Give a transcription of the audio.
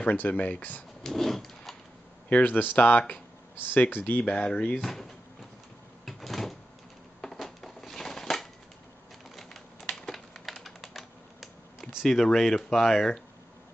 Difference it makes. Here's the stock 6D batteries. You can see the rate of fire.